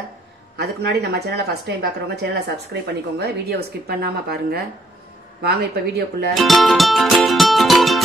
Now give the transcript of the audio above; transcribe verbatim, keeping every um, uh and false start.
அதுக்கு முன்னாடி நம்ம சேனலை ஃபஸ்ட் டைம் பார்க்குறவங்க சேனலை சப்ஸ்கிரைப் பண்ணிக்கோங்க. வீடியோவை ஸ்கிப் பண்ணாமல் பாருங்கள். வாங்க இப்போ வீடியோக்குள்ளே.